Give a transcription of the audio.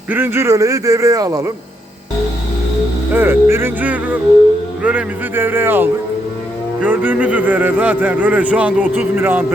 Birinci röleyi devreye alalım. Evet, birinci rölemizi devreye aldık. Gördüğümüz üzere zaten röle şu anda 30 mA.